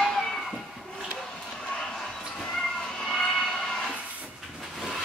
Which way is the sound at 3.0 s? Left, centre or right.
Centre.